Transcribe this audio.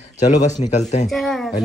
चलो बस निकलते हैं।